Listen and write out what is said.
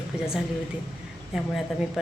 पूजा झाली होती, त्यामुळे आता मी पण.